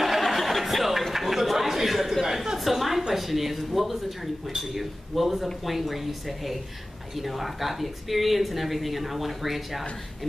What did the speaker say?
So my question is, what was the turning point for you? What was the point where you said, hey, you know, I've got the experience and everything, and I want to branch out and